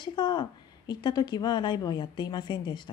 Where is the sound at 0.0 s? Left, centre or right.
Centre.